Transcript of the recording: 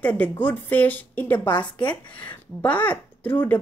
The good fish in the basket, but threw the